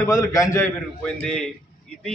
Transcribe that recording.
బదులు గంజాయి పెరిగిపోయింది. ఇది.